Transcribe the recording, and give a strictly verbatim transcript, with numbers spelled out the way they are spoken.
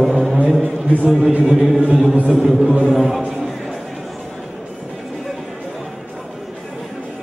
М М А весовой категории до девяноста трёх килограмм.